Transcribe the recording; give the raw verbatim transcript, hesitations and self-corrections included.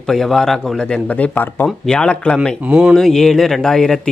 எவ்வாறாக உள்ளது என்பதை பார்ப்போம். வியாழக்கிழமை மூணு ஏழு ரெண்டாயிரத்தி.